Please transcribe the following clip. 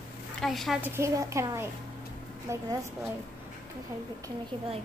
I just have to keep it kind of like this, but like, can I keep it like